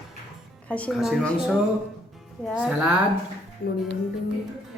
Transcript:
খাসির মাংস, স্যালাড, মুড়িঘণ্ট।